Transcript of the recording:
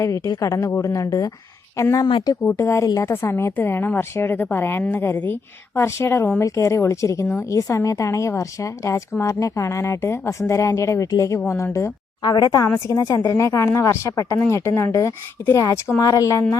വീട്ടിൽ കടന്നുകൂടുന്നുണ്ട്. എന്നാൽ മറ്റു കൂട്ടുകാരില്ലാത്ത സമയത്ത് വേണം വർഷയോട് ഇത് പറയാനെന്ന് കരുതി വർഷയുടെ റൂമിൽ കയറി ഒളിച്ചിരിക്കുന്നു. ഈ സമയത്താണെങ്കിൽ വർഷ രാജ്കുമാറിനെ കാണാനായിട്ട് വസുന്ധര ആൻറ്റിയുടെ വീട്ടിലേക്ക് പോകുന്നുണ്ട്. അവിടെ താമസിക്കുന്ന ചന്ദ്രനെ കാണുന്ന വർഷ പെട്ടെന്ന് ഞെട്ടുന്നുണ്ട്. ഇത് രാജ്കുമാറല്ലെന്ന.